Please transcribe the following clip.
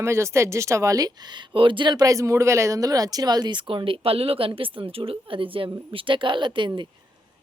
Damage వస్తే adjust అవ్వాలి. Original price 3500. నచ్చిన వాళ్ళు తీసుకోండి. పళ్ళులో కనిపిస్తుంది చూడు, అది మిస్టేక్ లేకపోతే ఏంది?